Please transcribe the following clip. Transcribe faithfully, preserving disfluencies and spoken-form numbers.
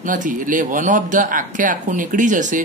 નથી, એટલે one of the આખે આખું નીકળી જશે.